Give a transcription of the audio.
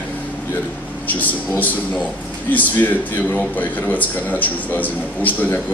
Jer će se posebno i svijet, i Europa, i Hrvatska naći u fazi napuštanja.